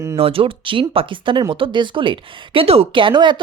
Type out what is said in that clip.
নজর চীন, পাকিস্তানের মতো দেশগুলির। কিন্তু কেন এত